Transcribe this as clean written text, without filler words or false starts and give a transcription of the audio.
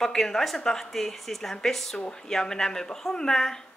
Pakin need asjad lahti, siis lähen pessu ja me näeme juba homme.